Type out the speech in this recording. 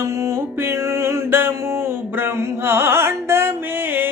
పిండము బ్రహ్మాండమే.